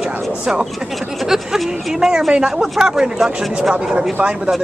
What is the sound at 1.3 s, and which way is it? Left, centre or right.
Speech, centre.